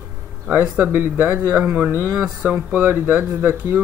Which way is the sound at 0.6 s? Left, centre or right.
Right.